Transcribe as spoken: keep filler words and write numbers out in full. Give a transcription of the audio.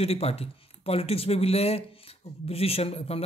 Party politics में भी ले ब्रिटिश।